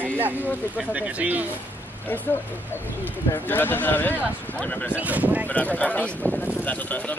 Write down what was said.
Gente que sí. Eso, Yo es la tercera vez que me presento, pero las otras dos.